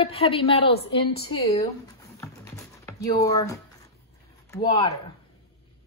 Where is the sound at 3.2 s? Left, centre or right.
Centre.